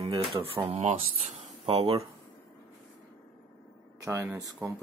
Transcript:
Inverter from Mastpower, Chinese company.